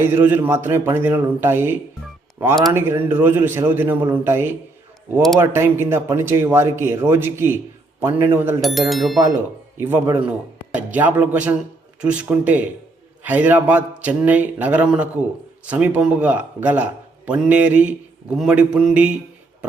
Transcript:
5 రోజులు మాత్రమే పని దినాలు ఉంటాయి. వారానికి 2 రోజులు సెలవు దినములు ఉంటాయి. ఓవర్ టైం కింద పనిచేయు వారికి రోజుకి 1272 రూపాయలు ఇవ్వబడును. జాబ్ లొకేషన్ చూసుకుంటే హైదరాబాద్, చెన్నై నగరమునకు సమీపముగా గల పొన్నేరి, గుమ్మడిపుండి.